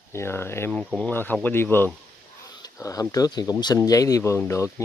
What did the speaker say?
Thì em cũng không có đi vườn. Hôm trước thì cũng xin giấy đi vườn được.